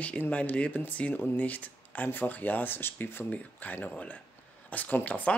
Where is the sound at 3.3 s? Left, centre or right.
Left.